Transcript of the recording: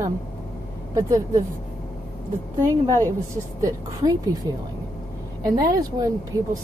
But the thing about it was just that creepy feeling. And that is when people